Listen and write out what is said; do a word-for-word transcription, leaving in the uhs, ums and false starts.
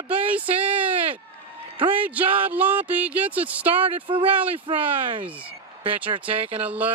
Base hit! Great job, Lumpy gets it started for Rally Fries. Pitcher taking a look.